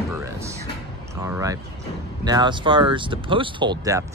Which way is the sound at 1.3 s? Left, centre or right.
Centre.